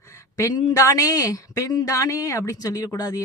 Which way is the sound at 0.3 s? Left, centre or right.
Left.